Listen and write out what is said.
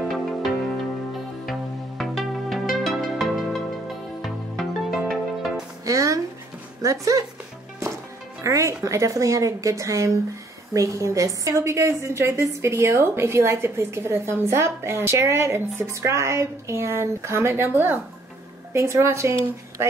And that's it. All right, I definitely had a good time making this. I hope you guys enjoyed this video. If you liked it, please give it a thumbs up and share it and subscribe and comment down below. Thanks for watching. Bye.